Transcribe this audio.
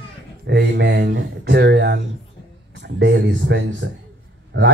Amen. Terrian Daly Spencer.